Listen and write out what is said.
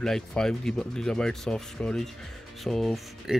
like 5 gigabytes of storage. So it